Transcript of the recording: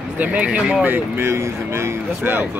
That make him all make millions and millions of sales.